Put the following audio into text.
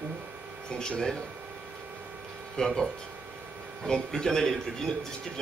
ou fonctionnel, peu importe. Donc le kernel et le plugin discutent.